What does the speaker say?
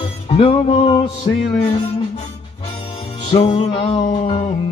No more sailing so long.